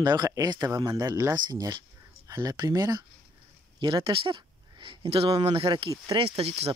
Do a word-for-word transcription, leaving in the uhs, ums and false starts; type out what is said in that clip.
Hoja, esta va a mandar la señal a la primera y a la tercera. Entonces vamos a manejar aquí tres tallitos.